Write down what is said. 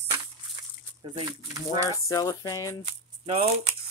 Because they more cellophane. No.